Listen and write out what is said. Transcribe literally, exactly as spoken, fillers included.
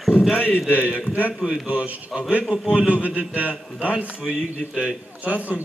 Життя йде, як теплий дощ, а ви по полю ведете вдаль своїх дітей. Часом.